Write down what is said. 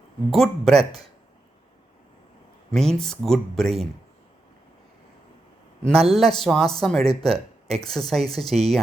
Good breath means good brain. നല്ല ശ്വാസമെടുത്ത് exercise ചെയ്യുക.